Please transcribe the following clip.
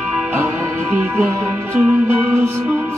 I began to lose.